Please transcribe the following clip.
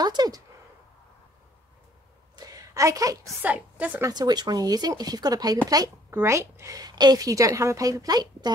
Started. Okay, so doesn't matter which one you're using. If you've got a paper plate, great. If you don't have a paper plate,